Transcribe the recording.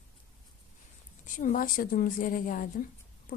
Şimdi başladığımız yere geldim.